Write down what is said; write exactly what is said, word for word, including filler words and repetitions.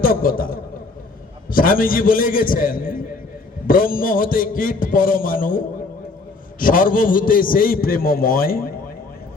কৃতজ্ঞতা। স্বামীজি বলে গেছেন, ব্রহ্ম হতে কীট পরমাণু, সর্বভূতে সেই প্রেমময়।